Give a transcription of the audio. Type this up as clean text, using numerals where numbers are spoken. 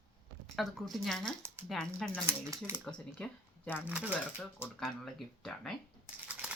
അത് കൂട്ടി ഞാൻ രണ്ടെണ്ണം മേടിച്ചു, because എനിക്ക് രണ്ട് പേർക്ക് കൊടുക്കാനുള്ള ഗിഫ്റ്റാണേ.